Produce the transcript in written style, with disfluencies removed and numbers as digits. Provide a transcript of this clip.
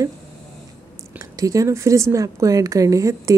ठीक है ना। फिर इसमें आपको ऐड करने हैं।